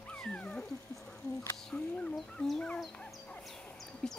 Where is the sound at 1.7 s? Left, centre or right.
Centre.